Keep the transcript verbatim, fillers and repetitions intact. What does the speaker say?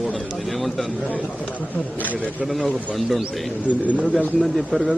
నేనేమంటానంటే ఇక్కడ ఎక్కడైనా ఒక బండి ఉంటే ఎందుకు వెళ్తుందని చెప్పారు కదా.